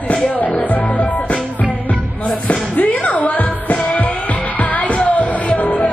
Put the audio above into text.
달라질 건 없어 인생. Do you know what I'm saying? 아이고 우리 언니가.